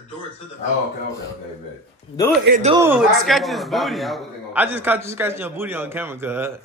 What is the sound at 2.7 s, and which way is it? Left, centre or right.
A man's voice, centre.